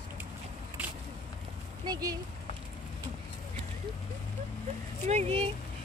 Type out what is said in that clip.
ネギ。麦。